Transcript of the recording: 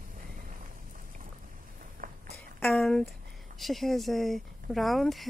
And she has a round